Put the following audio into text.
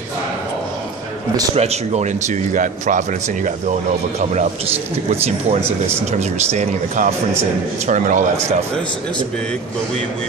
This stretch you're going into, you got Providence and you got Villanova coming up. Just what's the importance of this in terms of your standing in the conference and tournament, all that stuff? It's big, but we